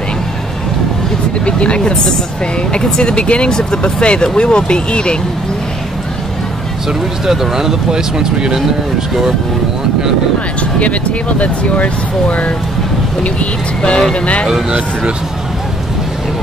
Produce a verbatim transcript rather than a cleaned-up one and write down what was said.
You can see the beginnings I of the buffet. I can see the beginnings of the buffet that we will be eating. Mm-hmm. So do we just have the run of the place once we get in there? We just go wherever we want, kind of thing? Pretty much. You have a table that's yours for when you eat, but other than that... Other than that, you're just...